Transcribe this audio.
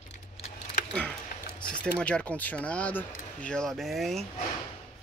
Sistema de ar-condicionado, gela bem.